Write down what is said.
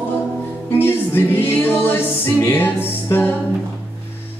Не сдвинулась с места.